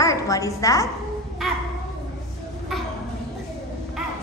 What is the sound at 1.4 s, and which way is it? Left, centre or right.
Speech, centre.